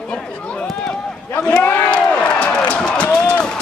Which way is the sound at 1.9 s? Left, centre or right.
Centre.